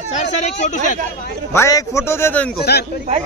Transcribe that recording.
Sir एक photo sir. भाई एक फोटो दे दो इनको। सर।